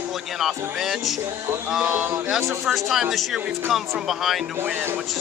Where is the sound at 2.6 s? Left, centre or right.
Centre.